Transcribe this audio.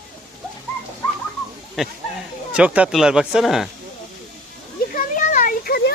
Çok tatlılar baksana. Yıkanıyorlar, yıkanıyorlar.